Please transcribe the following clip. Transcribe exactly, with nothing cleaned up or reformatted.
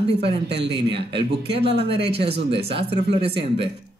Diferente en línea. El buquet a la derecha es un desastre floreciente.